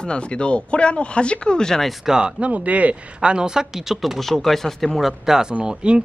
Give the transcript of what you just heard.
なんですけど、これ弾くじゃないですか。なので、さっきちょっとご紹介させてもらった、その、イン